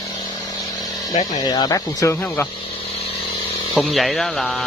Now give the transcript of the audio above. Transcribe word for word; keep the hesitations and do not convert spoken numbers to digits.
Bát này bát phun sương thấy không con? Phun vậy đó là.